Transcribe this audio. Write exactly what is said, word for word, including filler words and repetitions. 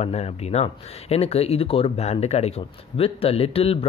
பண்ணேன் அப்படின்னா எனக்கு இதுக்கு ஒரு பேண்டு கிடைக்கும். With a little.